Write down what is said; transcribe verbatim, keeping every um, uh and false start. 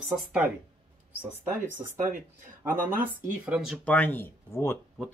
В составе, в составе, в составе ананас и франжипани. Вот, вот.